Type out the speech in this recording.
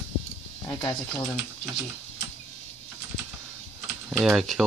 Alright guys, I killed him. GG. Yeah, I killed.